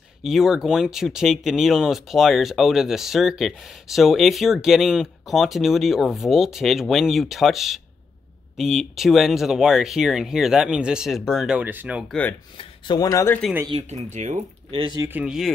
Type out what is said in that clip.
You are going to take the needlenose pliers out of the circuit. So if you're getting continuity or voltage when you touch the two ends of the wire here and here, that means this is burned out, it's no good. So one other thing that you can do is you can